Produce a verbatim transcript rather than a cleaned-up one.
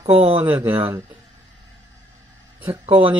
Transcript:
채권에 대한 채권이.